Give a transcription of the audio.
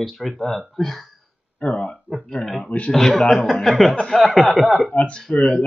Treat that. All right. We should leave that alone. That's for.